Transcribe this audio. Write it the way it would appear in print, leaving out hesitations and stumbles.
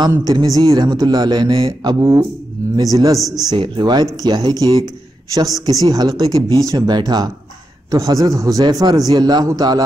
इमाम तिर्मिज़ी रहमतुल्लाह अलैह ने अबू मिजलस से रिवायत किया है कि एक शख्स किसी हल्के के बीच में बैठा तो हज़रत हुज़ैफ़ा रज़ी अल्लाह ताला।